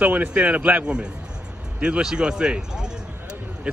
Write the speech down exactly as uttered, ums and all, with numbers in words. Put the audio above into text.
Someone is standing at a black woman. This is what she gonna say. If